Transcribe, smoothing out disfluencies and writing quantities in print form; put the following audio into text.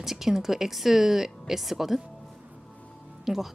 찍히는 그 XS거든? 이거.